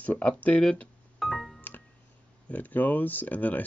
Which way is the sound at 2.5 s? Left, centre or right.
Left.